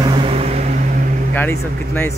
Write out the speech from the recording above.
गाड़ी सब कितना।